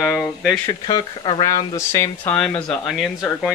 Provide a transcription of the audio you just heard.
So they should cook around the same time as the onions are going.